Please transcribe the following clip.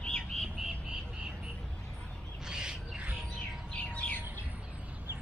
(no speech)